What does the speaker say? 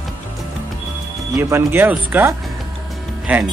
ये बन गया उसका हैंड।